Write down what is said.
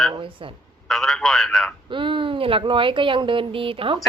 ว่าซั่น แต่หลักร้อยแล้ว หลักร้อยก็ยังเดินดี เอ้า